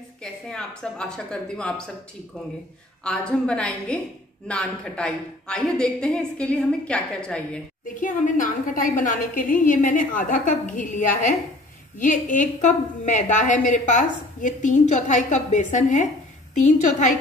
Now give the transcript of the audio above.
कैसे हैं आप सब? आशा करती हूँ आप सब ठीक होंगे। आज हम बनाएंगे नान खटाई। आइए देखते हैं इसके लिए हमें क्या क्या चाहिए। देखिए, हमें नान खटाई बनाने के लिए ये मैंने आधा कप घी लिया है, ये 1 कप मैदा है मेरे पास, ये 3/4 कप बेसन है, 3/4।